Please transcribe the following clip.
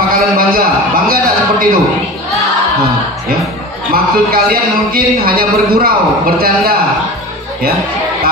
Kalian bangga? Bangga tidak seperti itu? Nah, ya. Maksud kalian mungkin hanya bergurau, bercanda, ya.